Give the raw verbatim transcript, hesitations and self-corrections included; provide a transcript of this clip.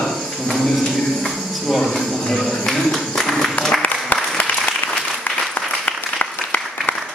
Som hon nu som vill svara på.